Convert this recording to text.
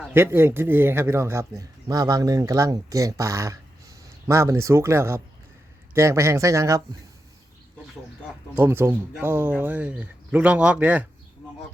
เฮ็ดเองกินเองครับพี่น้องครับนี่มาวางหนึ่งกำลังแกงป่า มาบันนี้สุกแล้วครับ แกงไปแห้งใส่หยังครับ ต้มส้มจ้ะ ต้มส้มโอ้ยลูกน้องออกเด้ น้องออก